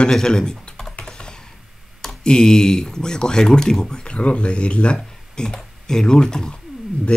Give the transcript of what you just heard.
De elementos. Y voy a coger el último, pues claro, leerla es el último.